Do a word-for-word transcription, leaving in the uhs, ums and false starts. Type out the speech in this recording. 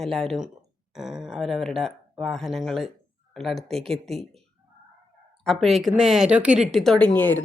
എല്ലാവരും അവരവരുടെ വാഹനങ്ങളുടെ അടുത്തേക്ക് എത്തി. അപ്പോഴേക്കും നേരമൊക്കെ ഇരുട്ടി തുടങ്ങിയായിരുന്നു.